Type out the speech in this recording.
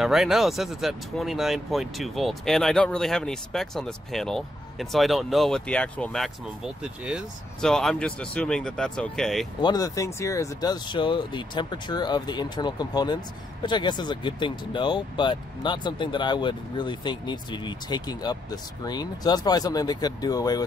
Now right now it says it's at 29.2 volts, and I don't really have any specs on this panel, and so I don't know what the actual maximum voltage is, so I'm just assuming that that's okay. One of the things here is it does show the temperature of the internal components, which I guess is a good thing to know, but not something that I would really think needs to be taking up the screen. So that's probably something they could do away with.